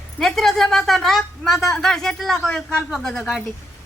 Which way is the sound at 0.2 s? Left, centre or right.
Centre.